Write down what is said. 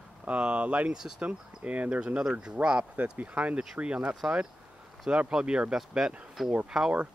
Lighting system, and there's another drop that's behind the tree on that side. So that'll probably be our best bet for power.